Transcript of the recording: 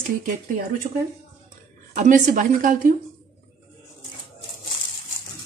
इसलिए केक तैयार हो चुका है। अब मैं इसे बाहर निकालती हूँ।